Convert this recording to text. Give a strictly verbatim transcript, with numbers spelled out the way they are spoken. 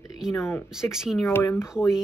You know, sixteen-year-old employee.